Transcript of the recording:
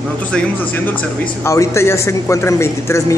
Nosotros seguimos haciendo el servicio. Ahorita ya se encuentra en 23